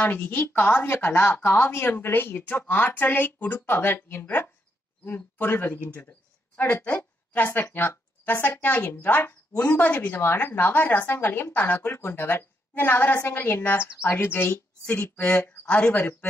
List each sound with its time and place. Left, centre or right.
0.0 s speech: left
15.6 s speech: centre
15.9 s speech: left